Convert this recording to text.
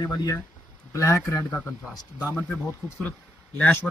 वाली है black red का कंट्रास्ट, दामन पे बहुत खूबसूरत लैश।